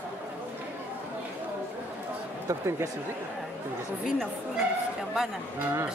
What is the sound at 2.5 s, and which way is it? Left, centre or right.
Speech, right.